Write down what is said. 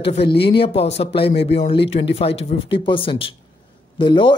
Of a linear power supply may be only 25 to 50%. The low